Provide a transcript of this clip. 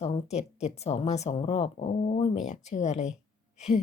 2772มาสองรอบ โอ้ยไม่อยากเชื่อเลย